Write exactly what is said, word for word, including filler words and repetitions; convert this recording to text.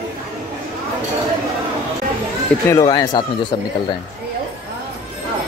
इतने लोग आए हैं साथ में जो सब निकल रहे हैं।